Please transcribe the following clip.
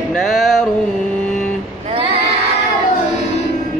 Narun.